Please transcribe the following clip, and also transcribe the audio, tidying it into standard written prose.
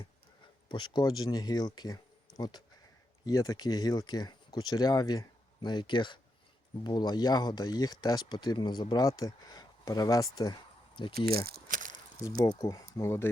Пошкоджені гілки. От є такі гілки кучеряві, на яких була ягода, їх теж потрібно забрати, перевести, які є збоку молодий.